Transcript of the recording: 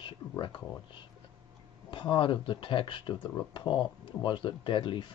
Records. Part of the text of the report was that deadly